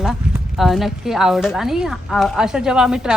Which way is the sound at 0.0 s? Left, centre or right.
Centre.